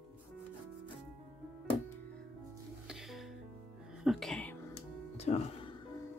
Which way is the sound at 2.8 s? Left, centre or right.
Centre.